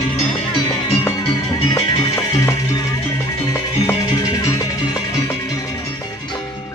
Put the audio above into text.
(no speech)